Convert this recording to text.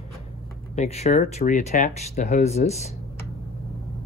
Make sure to reattach the hoses.